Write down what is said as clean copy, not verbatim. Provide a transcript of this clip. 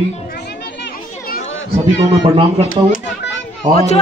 सभी को मैं प्रणाम करता हूँ। और।